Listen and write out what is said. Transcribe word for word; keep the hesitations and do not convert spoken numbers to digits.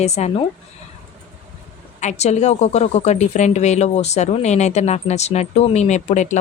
చేశాను. యాక్చువల్గా ఒక్కొక్కరు ఒక్కొక్క డిఫరెంట్ వేలో పోస్తారు. నేనైతే నాకు నచ్చినట్టు మేము ఎప్పుడు ఎట్లా.